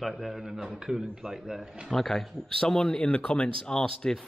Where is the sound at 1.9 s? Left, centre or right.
Centre.